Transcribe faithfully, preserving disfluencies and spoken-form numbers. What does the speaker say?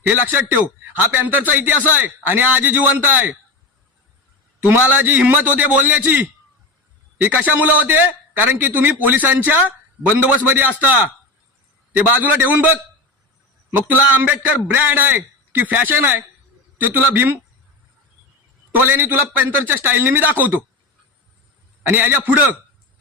हे लक्षात ठेव. हा पॅन्थरचा इतिहास आहे आणि आजही जिवंत आहे. तुम्हाला जी हिंमत होते बोलण्याची, ही कशामुळे होते? कारण की तुम्ही पोलिसांच्या बंदोबस्तमध्ये असता. ते बाजूला ठेवून बघ, मग तुला आंबेडकर ब्रँड आहे की फॅशन आहे ते तुला भीम टोल्याने तुला पॅन्थरच्या स्टाईलने मी दाखवतो. आणि याच्या पुढं.